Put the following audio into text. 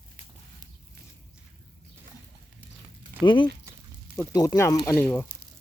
หืม บักตูดยำอันนี้บ่